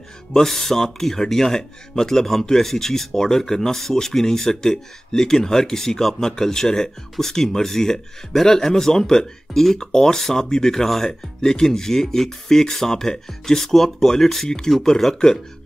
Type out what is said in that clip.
बस सांप की हड्डियां हैं। मतलब हम तो ऐसी चीज ऑर्डर करना सोच भी नहीं सकते, लेकिन हर किसी का अपना कल्चर है, उसकी मर्जी है। बहरहाल अमेज़न पर एक और सांप भी बिक रहा है, लेकिन ये एक फेक सांप है जिसको आप टॉयलेट सीट के ऊपर रखकर।